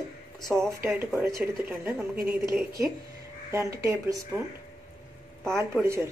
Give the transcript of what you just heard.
സോഫ്റ്റായിട്ട് കുഴച്ചെടുത്തിട്ടുണ്ട്. നമുക്കിനി ഇതിലേക്ക് 2 ടേബിൾ സ്പൂൺ പാൽപ്പൊടി ചേർത്ത്.